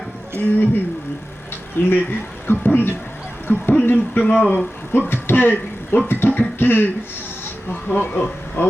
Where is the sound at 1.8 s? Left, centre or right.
Left.